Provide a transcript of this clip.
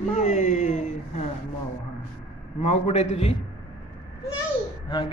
ये हा माऊ, हा माऊ कुठे आहे तुझी? हा.